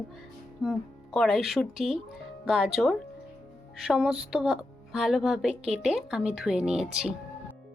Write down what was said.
কড়াইশুঁটি, গাজর সমস্ত ভালোভাবে কেটে আমি ধুয়ে নিয়েছি।